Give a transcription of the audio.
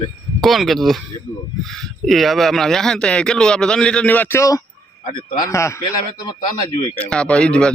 કોણ કહેતું હતું? એ હવે હમણાં વ્યાં ને ત્યાં કેટલું આપણે 3 લીટરની વાત થયો. આજે ત્રણ. હા. પેલા મેં તમે ત્રણ જ જોઈ કઈ. હા, પણ એ જ વાત.